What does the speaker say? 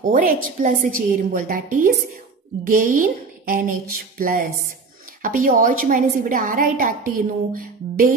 ഒരു H+ ചേരുമ്പോൾ that is gain an H+. അപ്പൊ ഈ OH- ഇവിടെ ആരായിട്ട് ആക്ട് ചെയ്യുന്നു?